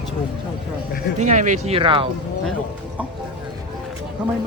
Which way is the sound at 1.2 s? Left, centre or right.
Centre.